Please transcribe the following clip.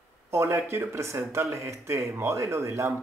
Hola, quiero presentarles este modelo de lámpara.